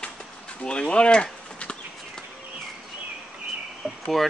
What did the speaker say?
Boiling water. Pour it.